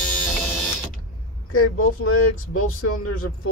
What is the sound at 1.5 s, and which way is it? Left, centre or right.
Speech, left.